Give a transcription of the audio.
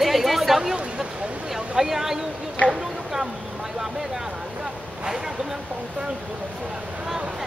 隻手喐，連個肚都有喐。係啊，要肚都喐㗎，唔係話咩㗎。嗱，你而家咁樣當啄住個肚先啦。